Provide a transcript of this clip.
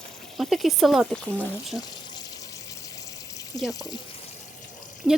А такий салатик у мене вже. Дякую.